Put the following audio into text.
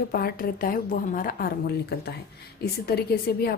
Part रहता है वो हमारा आर्महोल निकलता है। इसी तरीके से भी आप।